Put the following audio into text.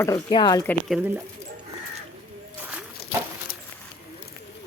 போடுறதுக்கே ஆள் கிடைக்கிறது இல்லை.